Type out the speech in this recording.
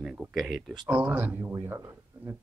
Niin kuin kehitystä? Olen, juu, ja nyt.